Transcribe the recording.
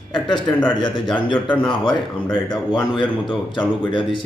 একটা স্ট্যান্ডার্ড যাতে যানজটটা না হয়, আমরা এটা ওয়ান ওয়ের মতো চালু করে দিছি।